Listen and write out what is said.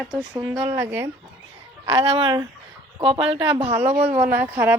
এত সুন্দর লাগে। আর আমার কপালটা ভালো বলবো না খারাপ।